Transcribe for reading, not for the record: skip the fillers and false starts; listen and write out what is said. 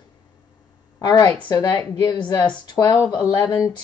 All right, so that gives us 12, 11,